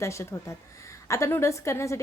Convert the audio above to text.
होतात. आता नूडल्स करण्यासाठी.